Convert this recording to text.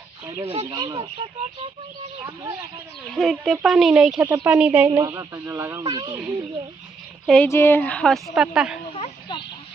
এতে পানি নাই, খেতে পানি দেয় না। এই যে হসপাতা।